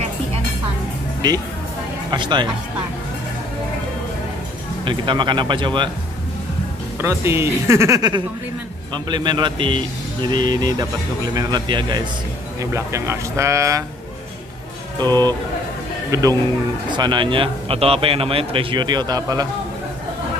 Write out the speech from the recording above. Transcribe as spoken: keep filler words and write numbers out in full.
Patty and Son. Di Ashta ya? Ashta. Dan kita makan apa coba? Roti. Komplimen. Komplimen roti. Jadi ini dapat komplimen roti ya guys. Ini belakang Ashta. Tuh gedung sananya atau apa yang namanya Treasury atau apalah.